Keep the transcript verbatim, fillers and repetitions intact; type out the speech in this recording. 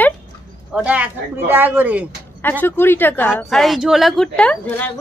ওটা একশো কুড়ি টাকা করে। একশো কুড়ি টাকা। আর এই ঝোলা গুড়টা? ঝোলা।